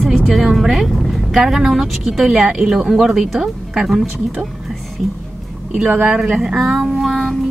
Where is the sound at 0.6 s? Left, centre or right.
Centre.